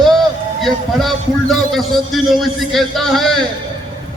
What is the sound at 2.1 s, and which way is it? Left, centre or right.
A man's voice, centre.